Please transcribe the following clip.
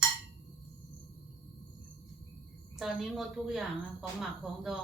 ตอนนี้งดทุกอย่างนะของหมักของดอง